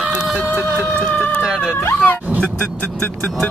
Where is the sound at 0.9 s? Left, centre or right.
Centre.